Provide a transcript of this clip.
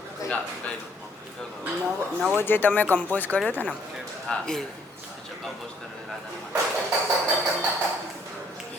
ગયેલું. નવો જે તમે કમ્પોઝ કર્યો હતો ને? હા. એ. કમ્પોઝ કરેલો રાધા માટે.